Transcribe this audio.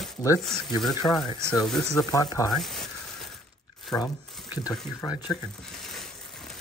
Let's give it a try. So this is a pot pie from Kentucky Fried Chicken.